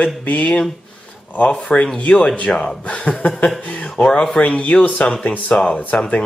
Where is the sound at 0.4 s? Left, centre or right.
Left.